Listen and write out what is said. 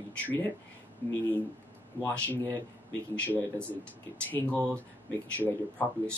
You treat it, meaning washing it, making sure that it doesn't get tangled, making sure that you're properly